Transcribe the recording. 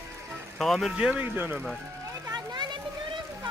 Tamirciye mi gidiyorsun Ömer? Evet, anneannemin orası.